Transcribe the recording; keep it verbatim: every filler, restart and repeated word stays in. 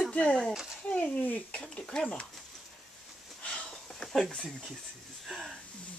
Hey, come to Grandma. Hugs and kisses.